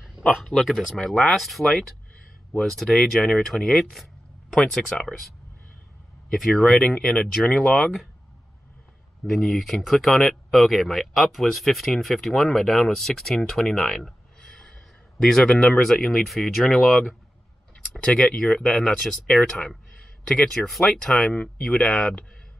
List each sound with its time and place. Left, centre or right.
0.3 s speech: centre
6.5 s speech: centre
9.2 s speech: centre
20.7 s speech: centre